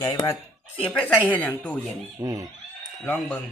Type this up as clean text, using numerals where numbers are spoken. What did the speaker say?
ใจว่าเสียไปใส่เฮ็ดหยังตู้เย็น ลองเบิ่ง